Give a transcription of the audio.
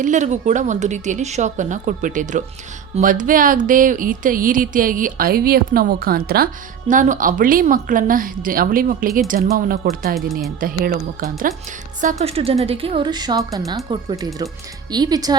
ಎಲ್ಲರಿಗೂ ಕೂಡ ಒಂದು ರೀತಿಯಲ್ಲಿ ಶಾಕನ್ನು ಕೊಟ್ಬಿಟ್ಟಿದ್ರು. ಮದುವೆ ಆಗದೆ ಈ ರೀತಿಯಾಗಿ IVFನ ಮುಖಾಂತರ ನಾನು ಅವಳಿ ಮಕ್ಕಳಿಗೆ ಜನ್ಮವನ್ನು ಕೊಡ್ತಾ ಇದ್ದೀನಿ ಅಂತ ಹೇಳೋ ಮುಖಾಂತರ ಸಾಕಷ್ಟು ಜನರಿಗೆ ಅವರು ಶಾಕನ್ನು ಕೊಟ್ಬಿಟ್ಟಿದ್ರು. ಈ ವಿಚಾರ.